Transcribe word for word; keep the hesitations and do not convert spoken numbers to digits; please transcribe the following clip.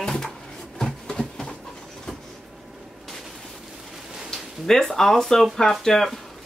This also popped up.